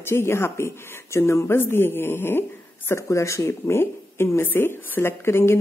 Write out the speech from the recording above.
बच्चे यहाँ पे जो नंबर्स दिए गए हैं सर्कुलर शेप में, इनमें से सिलेक्ट करेंगे।